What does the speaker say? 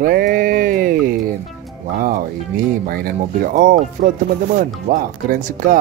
Keren. Wow, ini mainan mobil off-road teman-teman. Wow, keren sekali.